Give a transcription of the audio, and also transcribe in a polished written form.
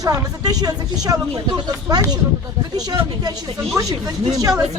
За те, що я захищала культурну спадщину, захищала дитячий садочок, захищала.